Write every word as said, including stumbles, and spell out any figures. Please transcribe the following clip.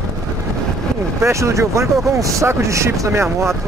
O peste do Giovanni colocou um saco de chips na minha moto.